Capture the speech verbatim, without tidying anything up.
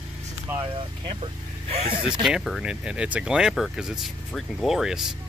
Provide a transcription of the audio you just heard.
This is my uh, camper. This is his camper, and, it, and it's a glamper because it's freaking glorious.